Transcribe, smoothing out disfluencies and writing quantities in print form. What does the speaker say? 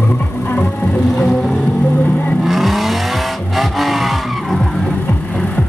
(no speech)